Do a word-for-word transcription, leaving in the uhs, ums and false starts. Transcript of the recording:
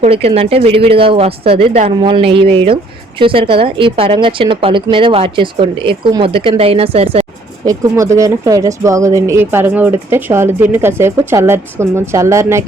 ఉడికిందంటే విడివిడిగా వస్తుంది. దాని మూల నెయ్యి వేయడం. చూసారు కదా, ఈ పరంగా చిన్న పలుకు మీద వాచేసుకోండి. ఎక్కువ ముద్ద కింద అయినా సరే, ఎక్కువ ముద్దగా ఫ్రైడ్ రైస్ బాగోదండి. ఈ పరంగా ఉడికితే చాలు. దీన్ని కాసేపు చల్లార్చుకుందాం. చల్లారినాక.